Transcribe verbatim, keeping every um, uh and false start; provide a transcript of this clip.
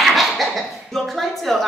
Your clientele.